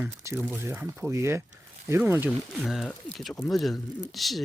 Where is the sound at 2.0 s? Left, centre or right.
Right.